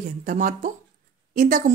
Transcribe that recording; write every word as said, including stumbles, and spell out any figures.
ఎంత మార్పు! ఇంతకు.